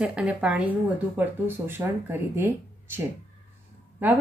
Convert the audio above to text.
અને પાણીનું વધુ પડતું શોષણ કરી દે છે, બરાબર.